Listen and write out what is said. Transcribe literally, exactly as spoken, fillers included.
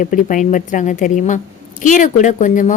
எப்படி பயன்படுத்துகிறாங்க தெரியுமா? கீரை கூட கொஞ்சமாக.